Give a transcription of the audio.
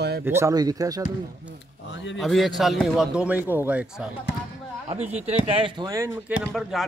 एक साल ही दिखा शायद अभी। अभी एक साल नहीं हुआ, 2 मई को होगा एक साल। अभी जितने टेस्ट हुए हैं इनके नंबर।